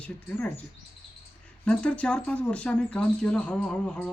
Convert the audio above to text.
ते राहायचे. नंतर 4-5 वर्ष आम्ही काम केलं, हळूहळू हळू.